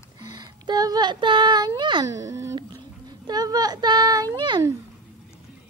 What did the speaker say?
Tepuk tangan. Tepuk tangan.